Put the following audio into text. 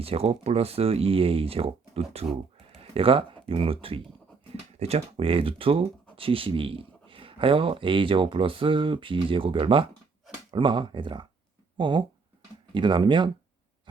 제곱 플러스 2a 제곱 루트 얘가 6 루트 2 됐죠? 얘 루트 72 하여 a 제곱 플러스 b 제곱이 얼마? 얼마 얘들아? 2로 나누면.